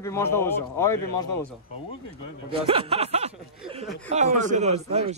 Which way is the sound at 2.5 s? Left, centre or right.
Centre.